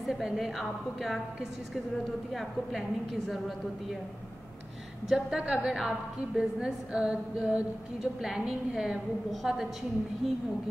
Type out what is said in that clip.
से पहले आपको क्या, किस चीज़ की ज़रूरत होती है? आपको प्लानिंग की ज़रूरत होती है। जब तक अगर आपकी बिज़नेस की जो प्लानिंग है वो बहुत अच्छी नहीं होगी।